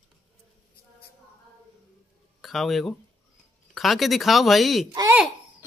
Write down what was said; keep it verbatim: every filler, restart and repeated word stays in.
खाओ एगो, खा के दिखाओ भाई। ए।